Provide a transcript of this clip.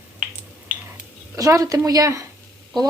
Жаритиму я.